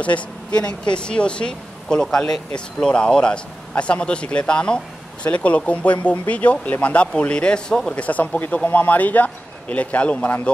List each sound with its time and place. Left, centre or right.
0.0 s speech: left
7.9 s speech: left
8.6 s a man's voice: left